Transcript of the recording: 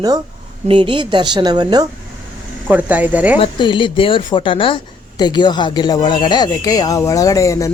ನೀಡಿ ದರ್ಶನವನ್ನು ಕೊಡ್ತಾ ಇದ್ದಾರೆ. ಮತ್ತು ಇಲ್ಲಿ ದೇವ್ರ ಫೋಟೋನ ತೆಗೆಯೋ ಹಾಗಿಲ್ಲ ಒಳಗಡೆ. ಅದಕ್ಕೆ ಆ ಒಳಗಡೆ.